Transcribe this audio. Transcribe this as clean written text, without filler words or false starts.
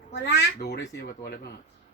กดละ ดูได้สิว่าตัวอะไรบ้างอะ